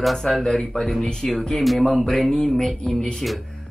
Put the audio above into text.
Berasal daripada Malaysia. Okay, memang brand ni made in Malaysia.